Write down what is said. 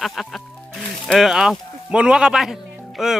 เออ เอา หมุนหัวเข้าไป เออ